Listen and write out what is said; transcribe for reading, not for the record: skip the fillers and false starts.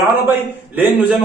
العربي، لأنه زي ما.